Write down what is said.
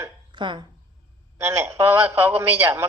ค่ะ นั่นแหละ เพราะว่าเขาก็ไม่อยากมา